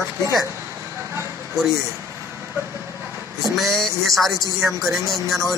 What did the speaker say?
ठीक है। और ये इसमें ये सारी चीज़ें हम करेंगे, इंजन ऑयल।